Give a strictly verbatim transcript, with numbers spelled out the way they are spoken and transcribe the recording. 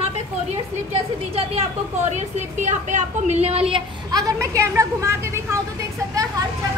यहाँ पे courier slip जैसे दी जाती है आपको, कोरियर स्लिप भी यहाँ पे आपको मिलने वाली है। अगर मैं कैमरा घुमा के दिखाऊं तो देख सकते हैं हर जगह।